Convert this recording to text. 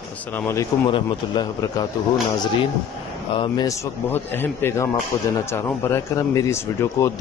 अस्सलाम वालेकुम वरहमतुल्लाहि वबरकातुहू। नाज़रीन, मैं इस वक्त बहुत अहम पैगाम आपको देना चाह रहा हूँ। बराए करम मेरी इस वीडियो को।